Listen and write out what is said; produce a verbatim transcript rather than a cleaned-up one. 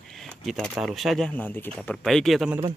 Kita taruh saja, nanti kita perbaiki ya teman-teman.